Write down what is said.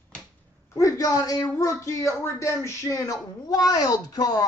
We've got a rookie redemption wild card.